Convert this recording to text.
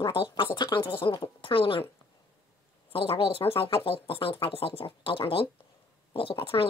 And what I do, basically tap that into position with a tiny amount. So these are really small, so hopefully they're staying to focus so you can sort of gauge what I'm doing. I literally put a tiny